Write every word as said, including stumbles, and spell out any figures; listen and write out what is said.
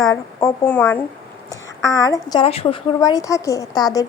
অপমান। আর যারা শ্বশুরবাড়ি থাকে তাদের।